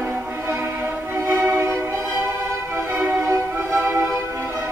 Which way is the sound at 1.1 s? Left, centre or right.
Right.